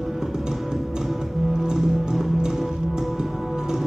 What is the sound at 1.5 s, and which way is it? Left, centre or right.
Music, centre.